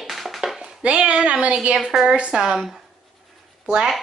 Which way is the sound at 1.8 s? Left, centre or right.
Centre.